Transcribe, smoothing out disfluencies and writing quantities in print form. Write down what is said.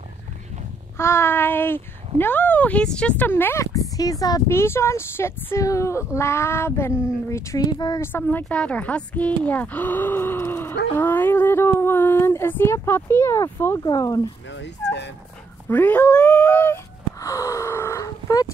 Hi. No, he's just a mix. He's a Bichon Shih Tzu Lab and Retriever or something like that, or Husky. Yeah. Hi, little one. Is he a puppy or a full grown? No, he's 10. Really? But